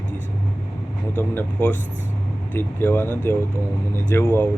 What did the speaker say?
છે. હું તમને ફોર્સથી કહેવા નથી આવતો, હું મને જેવું આવડે.